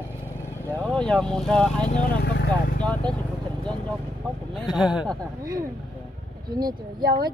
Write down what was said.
Giờ giờ muốn cho ai nhớ là có cả cho tới sự của trần dân cho khóc của mấy nó. Chỉ như kiểu.